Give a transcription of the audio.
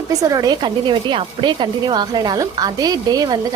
எபிசோடோடைய continuity அப்படியே continue ஆகலைனாலும் அதே டே வந்து.